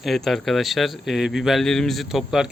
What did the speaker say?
Evet arkadaşlar, biberlerimizi toplarken